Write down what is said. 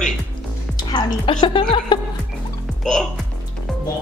Howdy. What?